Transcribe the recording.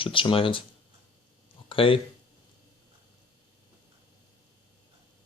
Przytrzymając OK.